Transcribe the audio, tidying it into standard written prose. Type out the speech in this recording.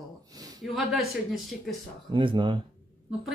І вгадай, сьогодні стільки сахару. Не знаю. Ну,